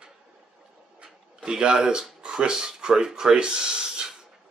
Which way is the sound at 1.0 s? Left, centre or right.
Right.